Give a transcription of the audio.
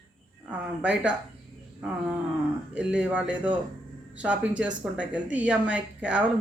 బయట వెళ్ళి వాళ్ళు ఏదో షాపింగ్ చేసుకుంటాకి వెళ్తే ఈ అమ్మాయి కేవలం.